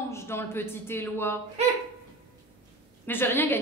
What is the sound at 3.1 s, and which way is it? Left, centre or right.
Speech, centre.